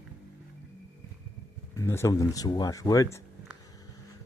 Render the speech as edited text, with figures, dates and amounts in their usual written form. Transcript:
Nnas awem-d-nṣewwer cwayt.